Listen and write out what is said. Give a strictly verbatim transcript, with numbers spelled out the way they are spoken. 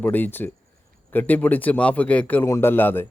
പിടിച്ച് കെട്ടിപ്പിടിച്ച് മാപ്പ് കേക്കുകൾ കൊണ്ടല്ലാതെ.